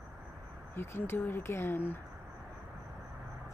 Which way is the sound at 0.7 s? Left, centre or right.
Left.